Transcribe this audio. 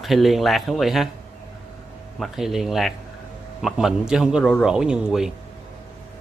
Thì liền lạc quý vị ha, mặt thì liền lạc, mặt mịn chứ không có rỗ rỗ nhân quyền.